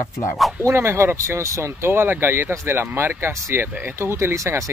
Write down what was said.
Flour. Una mejor opción son todas las galletas de la marca 7. Estos utilizan aceite.